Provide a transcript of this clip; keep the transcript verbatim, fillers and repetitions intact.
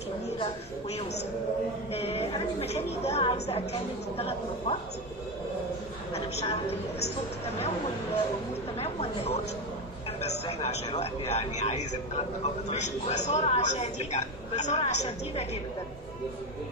كبيرة ويوصل. آه، أنا من مكاني ده عايزه اتكلم في ثلاث نقاط. أنا مش عارفه الصوت تمام والأمور تمام ولا إيه؟ بس إحنا عشان الوقت يعني عايز الثلاث نقاط بتوعك بسرعة شديدة، بسرعة شديدة جدا.